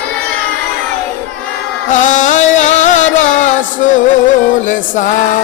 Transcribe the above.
আয়া রাসূল।